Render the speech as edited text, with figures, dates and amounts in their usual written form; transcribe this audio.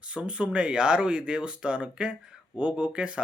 ಸುಮ್ಮನೆ ಯಾರೂ ಈ ದೇವಸ್ಥಾನಕ್ಕೆ ಹೋಗೋಕೆ.